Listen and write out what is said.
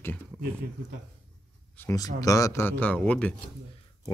Нет, нет, не та. В смысле? Та, обе? Да.